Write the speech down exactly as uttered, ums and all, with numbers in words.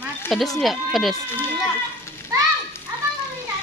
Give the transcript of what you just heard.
Pedes nggak? Pedes.